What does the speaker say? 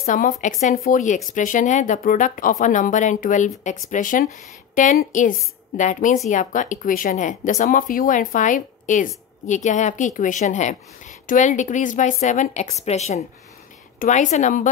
Sum of x and 4 ये expression है। The product of a number and 12 expression, 10 is, that means ये आपका equation है। The sum of u and 5 is, ये क्या है आपकी इक्वेशन है। 12 decreased by 7 expression. Twice a number।